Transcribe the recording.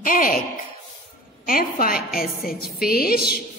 Egg. F-I-S-H, fish.